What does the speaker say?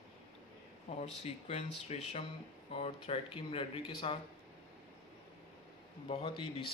और सीक्वेंस, रेशम और थ्रेड की एम्ब्रॉयडरी के साथ बहुत ही।